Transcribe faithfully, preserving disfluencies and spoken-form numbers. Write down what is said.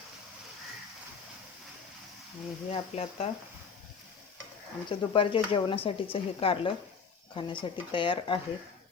आणि हे आपलं आता आमचं दुपारच्या जेवणासाठीचं हे कारलं खाण्यासाठी तयार आहे.